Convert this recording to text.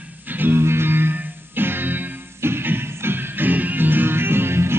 (no speech)